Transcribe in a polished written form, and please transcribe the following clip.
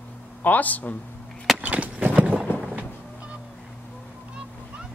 Awesome.